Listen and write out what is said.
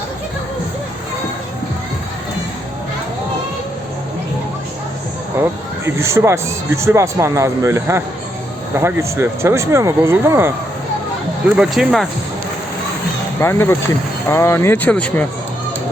Hop. Güçlü bas. Güçlü basman lazım böyle. Heh. Daha güçlü. Çalışmıyor mu? Bozuldu mu? Dur bakayım ben. Ben de bakayım. Aa, niye çalışmıyor?